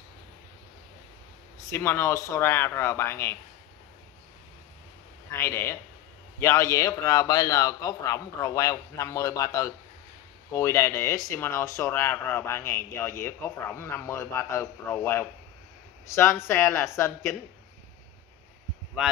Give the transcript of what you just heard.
Shimano Sora R3000 hai đĩa, do dĩa RBL cốt rỗng Rowell 5034. Cùi đề đĩa Shimano Sora R3000 do dĩa cốt rỗng 5034 Rowell. Sên xe là sên chính. Và